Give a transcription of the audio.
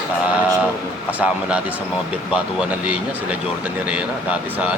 Kasama natin sa mga batuan ng linya, sila Jordan Herrera, dati sa